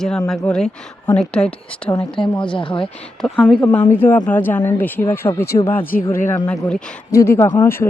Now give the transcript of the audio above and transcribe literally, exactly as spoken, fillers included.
রান্না করে অনেকটাই টেস্ট, অনেকটাই মজা হয়। তো আমি আমি তো আপনারা জানেন বেশিরভাগ সব কিছু ভাজি করে রান্না করি। যদি কখনো শরীর।